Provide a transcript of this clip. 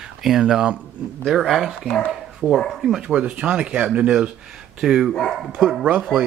And they're asking for pretty much where this china cabinet is to put roughly